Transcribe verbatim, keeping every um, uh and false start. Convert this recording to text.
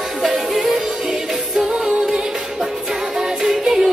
떨리는 그대 손을 꽉 잡아줄게요.